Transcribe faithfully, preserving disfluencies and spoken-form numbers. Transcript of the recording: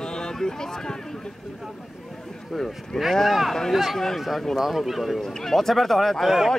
To jo, Je. Tam vždycky není. Nějakou náhodu tady, vole. Pojď, seber to hned. Pojď.